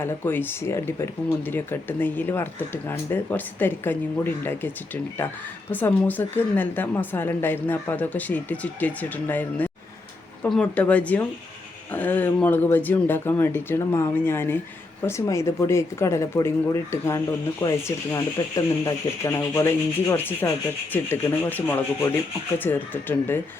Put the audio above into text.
കൊഴിച്ച് അണ്ടിപ്പരിപ്പ് മുന്തിരിയൊക്കെ ഇട്ട് നെയ്യിൽ വറുത്തിട്ട് കണ്ട് കുറച്ച് തരിക്കഞ്ഞിയും കൂടി ഉണ്ടാക്കി വെച്ചിട്ടുണ്ട് കേട്ടോ. അപ്പോൾ സമൂസക്ക് ഇന്നലത്തെ മസാല ഉണ്ടായിരുന്നു. അപ്പോൾ അതൊക്കെ ഷീറ്റ് ചുറ്റി വെച്ചിട്ടുണ്ടായിരുന്നു. അപ്പോൾ മുട്ട ബജിയും മുളക് ബജിയും ഉണ്ടാക്കാൻ വേണ്ടിയിട്ടാണ് മാവ് ഞാൻ കുറച്ച് മൈദപ്പൊടിയൊക്കെ കടലപ്പൊടിയും കൂടി ഇട്ടുകാണ്ട് ഒന്ന് കുഴച്ചെടുത്തുകാണ്ട് പെട്ടെന്ന് ഉണ്ടാക്കിയെടുക്കണം. അതുപോലെ ഇഞ്ചി കുറച്ച് ചതച്ചിട്ടിക്കണ്, കുറച്ച് മുളക് പൊടിയും ഒക്കെ ചേർത്തിട്ടുണ്ട്.